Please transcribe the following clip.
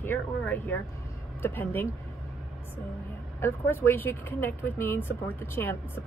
Here or right here, depending. So yeah. And of course, ways you can connect with me and support the channel.